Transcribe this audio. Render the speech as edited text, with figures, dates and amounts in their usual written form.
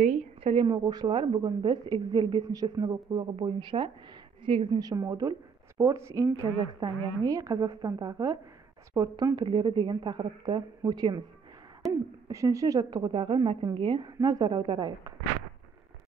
Сәлем, оқушылар! Бүгін біз Excel 5 сынып оқулығы бойынша 8 модуль Sports in Kazakhstan, яғни Қазақстандағы спорттың түрлері деген тақырыпты өтеміз. Үшінші жаттығудағы мәтінге назар аударайық.